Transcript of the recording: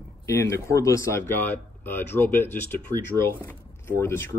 In the cordless, I've got a drill bit just to pre-drill for the screw.